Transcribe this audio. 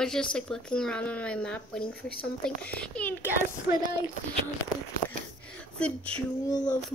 I was just like looking around on my map waiting for something, and guess what I found? Look at that. The jewel of